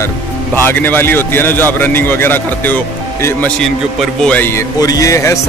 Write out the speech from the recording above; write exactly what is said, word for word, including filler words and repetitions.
भागने वाली होती है ना जो आप रनिंग वगैरह करते हो मशीन के ऊपर, वो है ये। और ये है।